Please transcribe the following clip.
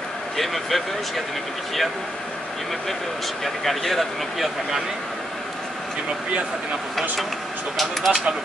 Και είμαι βέβαιος για την επιτυχία του, είμαι βέβαιος για την καριέρα την οποία θα κάνει, την οποία θα την αποδώσω στο καλό δάσκαλο.